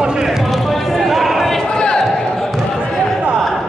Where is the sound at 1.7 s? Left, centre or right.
Centre.